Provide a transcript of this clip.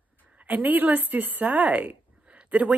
And needless to say, that when